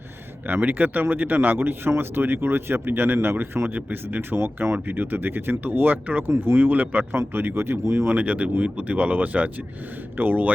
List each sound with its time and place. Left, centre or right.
0.4 s speech: right
3.8 s speech: right
6.3 s speech: right
7.2 s speech: right
8.1 s speech: right